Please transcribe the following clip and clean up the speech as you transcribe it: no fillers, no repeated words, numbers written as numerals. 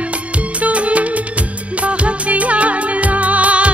तुम बहुत याद।